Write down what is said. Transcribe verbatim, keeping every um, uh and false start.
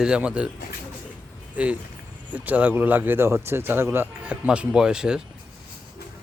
আমাদের এই চারাগুলো লাগিয়ে দেওয়া হচ্ছে। চারাগুলো এক মাস বয়সের।